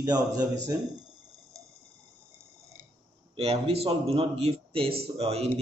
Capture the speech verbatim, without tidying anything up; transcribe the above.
The observation. So every salt do not give taste uh, in.